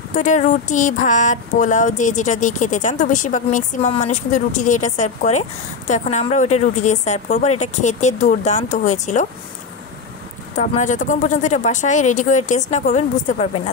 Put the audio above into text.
তো এটা রুটি, ভাত, পোলাও যে যেটা দিয়ে খেতে চান। তো বেশিরভাগ ম্যাক্সিমাম মানুষ কিন্তু রুটি দিয়ে এটা সার্ভ করে। তো এখন আমরা ওইটা রুটি দিয়ে সার্ভ করবো। আর এটা খেতে দুর্দান্ত হয়েছিল। তো আপনারা যতক্ষণ পর্যন্ত এটা বাসায় রেডি করে টেস্ট না করবেন বুঝতে পারবেন না।